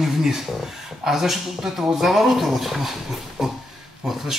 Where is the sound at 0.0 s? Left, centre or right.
Centre.